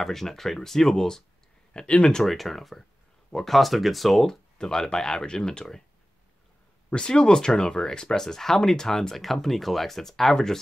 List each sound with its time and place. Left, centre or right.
0.0 s speech: centre
1.7 s speech: left
2.2 s speech: centre
6.9 s speech: centre